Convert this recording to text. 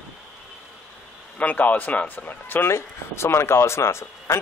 మనకు కావాల్సిన ఆన్సర్ అన్నమాట. చూడండి, సో మనకు కావాల్సిన ఆన్సర్. అంటే.